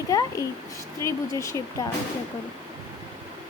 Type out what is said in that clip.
এই ত্রিভুজের শেপটা ইয়ে করে।